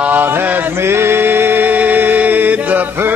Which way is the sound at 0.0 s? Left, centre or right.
Right.